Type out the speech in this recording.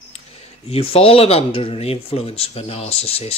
You've fallen under the influence of a narcissist.